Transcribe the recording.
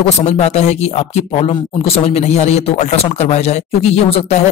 को समझ में आता है कि आपकी प्रॉब्लम उनको समझ में नहीं आ रही है तो अल्ट्रासाउंड करवाया जाए, क्योंकि ये हो सकता है।